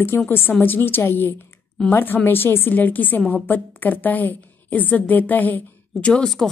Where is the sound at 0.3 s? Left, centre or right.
Left.